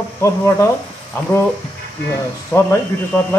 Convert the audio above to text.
तर्फबाट हाम्रो सरलाई, बिडिओ सरलाई।